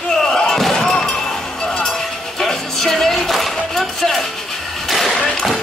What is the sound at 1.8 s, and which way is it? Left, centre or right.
Music, centre.